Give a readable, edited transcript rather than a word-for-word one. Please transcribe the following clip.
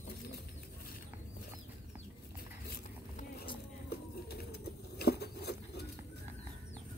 (no speech)